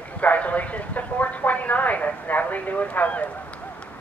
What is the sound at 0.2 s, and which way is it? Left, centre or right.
A woman's voice, left.